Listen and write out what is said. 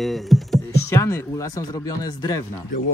Ściany ula są zrobione z drewna.